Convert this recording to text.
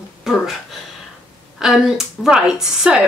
Brr. Right, so